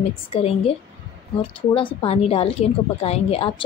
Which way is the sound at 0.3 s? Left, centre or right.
Left.